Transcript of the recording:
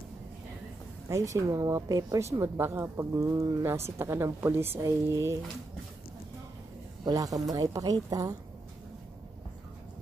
Ayusin mo ang mga papers mo at baka pag nasita ka ng pulis ay wala kang maipakita.